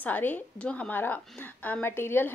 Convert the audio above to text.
सारे जो हमारा मटेरियल।